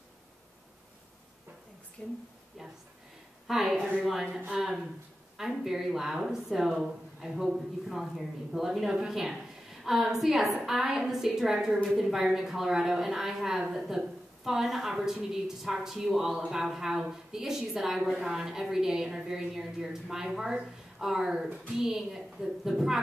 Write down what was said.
Thanks, Kim. Yes. Hi, everyone. I'm very loud, so I hope you can all hear me, but let me know if you can't. So yes, I am the state director with Environment Colorado, and I have the fun opportunity to talk to you all about how the issues that I work on every day and are very near and dear to my heart are being the progress.